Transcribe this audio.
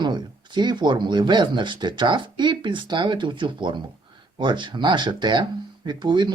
З цієї формули визначити час і підставити в цю формулу. Отже, наше Т, відповідно.